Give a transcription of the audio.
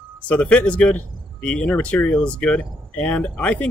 So the fit is good, the inner material is good, and I think